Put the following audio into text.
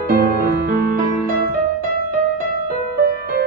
(no speech)